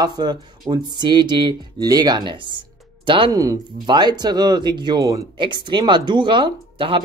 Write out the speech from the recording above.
Und CD Leganes. Dann weitere Region, Extremadura. Da habe